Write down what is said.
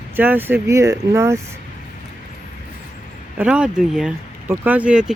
Ця собі нас радує, показує.